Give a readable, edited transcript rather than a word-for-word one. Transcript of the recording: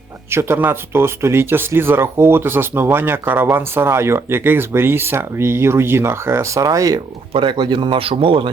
14 століття слід зараховувати заснування караван-сараю, який зберігся в її руїнах. Сарай в перекладі на нашу мову.